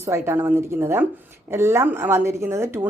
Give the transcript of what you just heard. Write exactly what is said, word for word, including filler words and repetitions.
ആയിട്ടാണ് വന്നിരിക്കുന്നത്. എല്ലാം വന്നിരിക്കുന്നത് ടു.